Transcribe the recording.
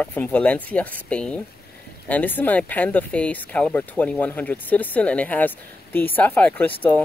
From Valencia, Spain. And this is my Pandaface caliber 2100 Citizen, and it has the sapphire crystal.